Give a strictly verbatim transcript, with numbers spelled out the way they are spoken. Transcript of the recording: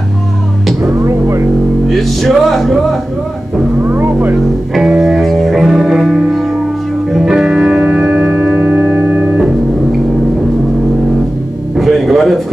Рубль. Еще? Рубль. Жень, говорят, в